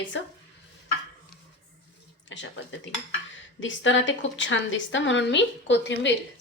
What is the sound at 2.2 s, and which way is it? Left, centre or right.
A woman's voice, left.